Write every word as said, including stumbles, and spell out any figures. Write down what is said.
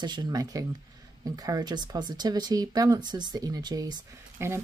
Decision making, encourages positivity, balances the energies, and